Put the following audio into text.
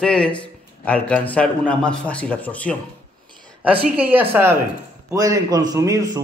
Ustedes alcanzar una más fácil absorción. Así que ya saben, pueden consumir su